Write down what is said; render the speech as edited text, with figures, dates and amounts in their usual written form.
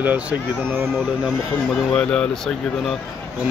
على سيدنا ومولانا محمد وعلى آل سيدنا.